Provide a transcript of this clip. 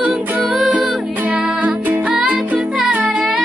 Sesungguhnya aku tak.